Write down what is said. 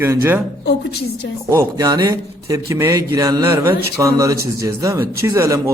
Önce Oku çizeceğiz. Ok, yani tepkimeye girenler ve çıkanları çizeceğiz, değil mi? Çizelim.